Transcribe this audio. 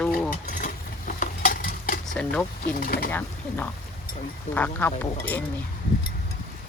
ดู สนุกกินกันยังพี่น้อง ผักข้าวปลูกเองนี่